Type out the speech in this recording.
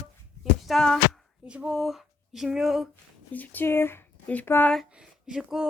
24, 25, 26, 27, 28, 29.